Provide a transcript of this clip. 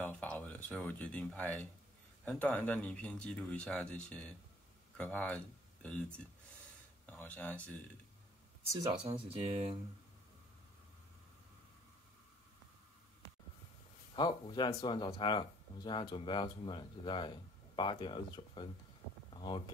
要乏味了，所以我决定拍很短很短的影片，记录一下这些可怕的日子。然后现在是吃早餐时间。好，我现在吃完早餐了，我现在准备要出门了，现在8点29分，然后。